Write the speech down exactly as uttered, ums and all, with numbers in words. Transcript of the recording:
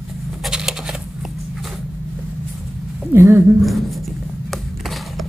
Mm-hmm.